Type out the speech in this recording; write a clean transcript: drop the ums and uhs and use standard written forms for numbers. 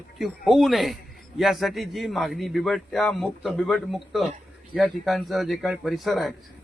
होऊ नये यासाठी जी मागणी बिबट्या मुक्त, बिबट मुक्त या ठिकाणचं जे काही परिसर आहे.